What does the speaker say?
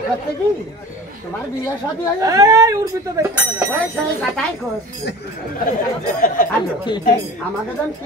কি তোমার বিয়ে শাদী হয়ে এই উর্বিত দেখতে হবে না। ওই সেই কথাই করছি। আমাকে।